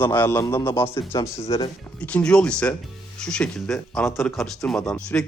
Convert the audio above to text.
Ayarlarından da bahsedeceğim sizlere. İkinci yol ise şu şekilde, anahtarı karıştırmadan sürekli.